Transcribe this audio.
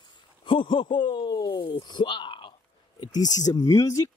Ho ho ho! Wow! This is a music.